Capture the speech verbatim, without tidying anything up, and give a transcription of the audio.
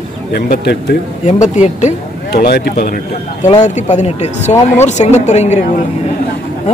எண்பத்தெட்டு எண்பத்தி எட்டு தொள்ளாயிரத்தி பதினெட்டு தொள்ளாயிரத்தி பதினெட்டு. சோமனூர் செங்கத்துறைங்கிற ஊர்.